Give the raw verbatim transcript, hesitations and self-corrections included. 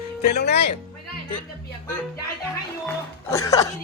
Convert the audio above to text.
เทลงเลย ไม่ได้น้ำจะเปียกบ้านยายจะให้อยู่